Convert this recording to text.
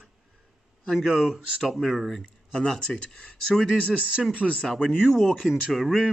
and go stop mirroring, and that's it. So it is as simple as that. When you walk into a room,